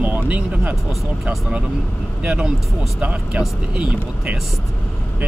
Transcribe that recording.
Utmaning, de här två strålkastarna. Det är de två starkaste i vårt test. Det